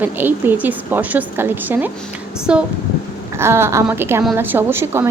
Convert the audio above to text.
এই পেজে স্পর্শস কালেকশানে। সো আমাকে কেমন লাগছে অবশ্যই কমেন্ট।